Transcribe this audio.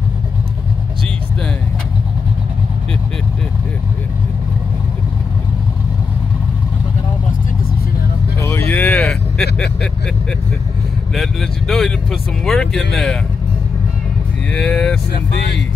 G-Sting. I got all my stickers and shit out up there. Oh yeah. That let you know you put some work in there. Yes, indeed.